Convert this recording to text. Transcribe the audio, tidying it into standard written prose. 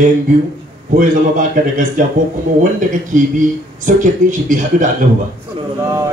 Ɗayan biyu, ko ya zama baka da gaskiya, ko kuma wanda kake bi soket ɗin shi bai haɗu da Annabi ba.